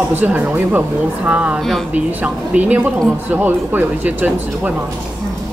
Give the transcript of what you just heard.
不是很容易会有摩擦啊，这样理想理念不同的时候会有一些争执，会吗？